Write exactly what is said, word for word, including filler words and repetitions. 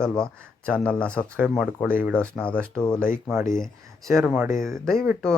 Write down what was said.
ಅಲ್ವಾ? ಚಾನಲ್ನ ಸಬ್ಸ್ಕ್ರೈಬ್ ಮಾಡ್ಕೊಳ್ಳಿ, ವಿಡಿಯೋಸ್ನ ಆದಷ್ಟು ಲೈಕ್ ಮಾಡಿ, ಶೇರ್ ಮಾಡಿ ದಯವಿಟ್ಟು.